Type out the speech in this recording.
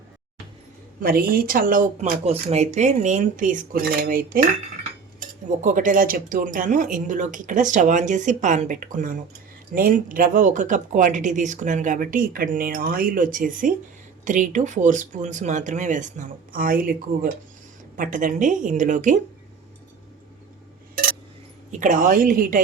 మరి ఈ చల్ల ఉప్మా కోసం అయితే నేను తీసుకునేవైతే ఒక్కొక్కటిగా చెప్తూ ఉంటాను. ఇందులోకి ఇక్కడ స్టవ్ ఆన్ చేసి పాన్ పెట్టుకున్నాను. నేను రవ్వ 1 కప్ క్వాంటిటీ తీసుకున్నాను కాబట్టి ఇక్కడ నేను ఆయిల్ వచ్చేసి 3 to 4 spoons మాత్రమే వేస్తున్నాను. ఆయిల్ ఎక్కువగా పట్టదండి ఇందులోకి. ఇక్కడ ఆయిల్ హీట్.